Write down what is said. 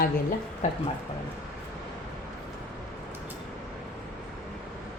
ಹಾಗೆಲ್ಲ ಕಟ್ ಮಾಡ್ಕೊಳ್ಳೋಣ.